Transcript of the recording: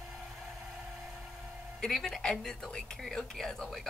It even ended the way karaoke is. Oh my god.